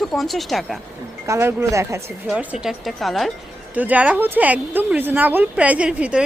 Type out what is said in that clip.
50 টাকা। কালারগুলো দেখাচ্ছি ভিউয়ার্স, এটা একটা কালার। তো যারা হচ্ছে একদম রিজনেবল প্রাইজের ভিতরে।